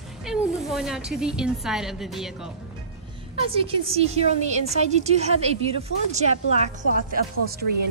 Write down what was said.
And we'll move on now to the inside of the vehicle. As you can see here on the inside, you do have a beautiful jet black cloth upholstery in.